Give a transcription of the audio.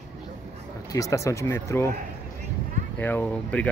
Aqui a estação de metrô é o